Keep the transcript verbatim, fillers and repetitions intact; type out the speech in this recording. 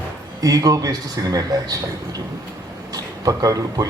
Ego based സിനിമയല്ല actually. ഇതൊരു പക്ക ഒരു police.